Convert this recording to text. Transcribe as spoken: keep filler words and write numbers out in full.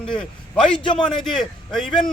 వైద్యం అనేది ఈవెన్.